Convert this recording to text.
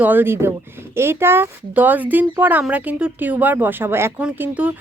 জল দিয়ে দেবো। এইটা 10 দিন পর আমরা কিন্তু টিউবার বসাবো। এখন কিন্তু।